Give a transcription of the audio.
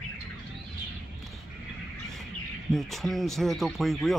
네, 참새도 보이고요.